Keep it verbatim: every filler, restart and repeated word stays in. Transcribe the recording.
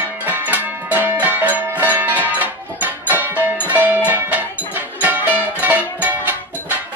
(no speech)